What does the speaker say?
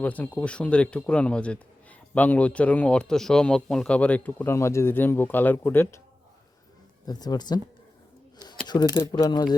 পাচ্ছেন খুব সুন্দর একটি কোরআন মাজিদ, বাংলা উচ্চারণ অর্থ সহ মকমল খাবার একটু কোরআন মাজিদ, rainbow colour coded দেখতে পাচ্ছেন। শুরুতে কোরআন মাজিদ।